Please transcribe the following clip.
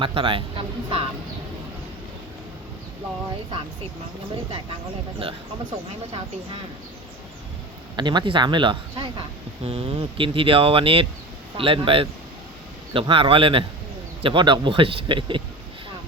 มัดเท่าไหร่ กำที่สาม130มั้งยังไม่ได้จ่ายตังค์เขาเลยป้า เหรอ เขามาส่งให้เมื่อเช้าตี 5 อันนี้มัดที่สามเลยเหรอ ใช่ค่ะ อื้อหือกินทีเดียววันนี้เล่นไปเกือบ500เลยเนี่ย อืม เฉพาะดอกบัวเฉย สาม